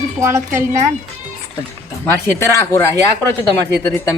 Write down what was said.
Phone જ કરી ના. તમારે ખેતર આખો રાહી આકરો છો તમારા ખેતર તમે.